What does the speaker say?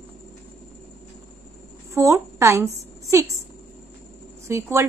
4 times 6, so equal